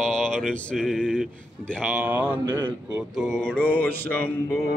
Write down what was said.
से। ध्यान को तोड़ो शंभु।